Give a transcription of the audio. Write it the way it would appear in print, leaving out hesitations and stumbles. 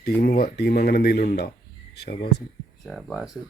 Team അങ്ങനെ എന്തെങ്കിലും ഉണ്ടോ? ഷബാസ്. ഷബാസ്.